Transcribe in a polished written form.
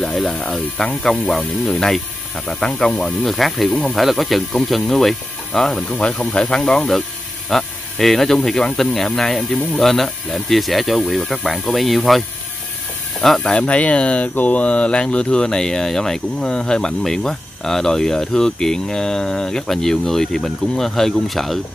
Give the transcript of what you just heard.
Lại là tấn công vào những người này hoặc là tấn công vào những người khác thì cũng không thể là có chừng công chừng quý vị. Đó, mình cũng phải không thể phán đoán được. Đó, thì nói chung thì cái bản tin ngày hôm nay em chỉ muốn lên đó là em chia sẻ cho quý vị và các bạn có bấy nhiêu thôi. Đó, tại em thấy cô Lan Lưa Thưa này dạo này cũng hơi mạnh miệng quá, rồi thưa kiện rất là nhiều người thì mình cũng hơi run sợ.